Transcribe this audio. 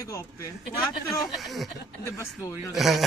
Coppe, 4 de bastoni, no?